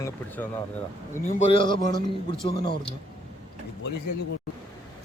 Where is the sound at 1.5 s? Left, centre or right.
Centre.